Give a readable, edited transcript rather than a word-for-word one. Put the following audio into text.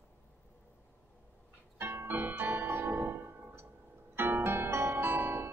(no speech)